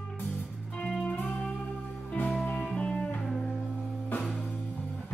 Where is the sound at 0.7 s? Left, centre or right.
Centre.